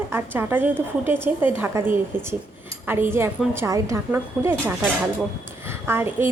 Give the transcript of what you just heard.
আর চাটা যেহেতু ফুটেছে তাই ঢাকা দিয়ে রেখেছি। আর এই যে এখন চায়ের ঢাকনা খুলে চাটা ঢালবো। আর এই।